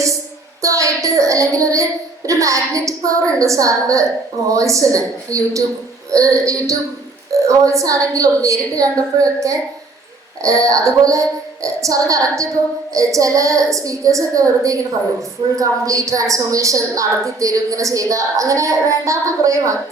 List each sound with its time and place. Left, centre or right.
0.6 s child singing: right
3.4 s a woman's voice: right